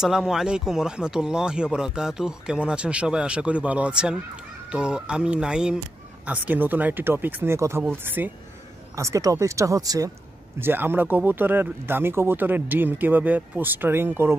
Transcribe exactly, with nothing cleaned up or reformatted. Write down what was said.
আসসালামু আলাইকুম রহমতুল্লাহি বরকাতুহ। কেমন আছেন সবাই? আশা করি ভালো আছেন। তো আমি নাইম, আজকে নতুন আরেকটি টপিকস নিয়ে কথা বলতেছি। আজকে টপিকসটা হচ্ছে যে আমরা কবুতরের দামি কবুতরের ডিম কীভাবে পোস্টারিং করব।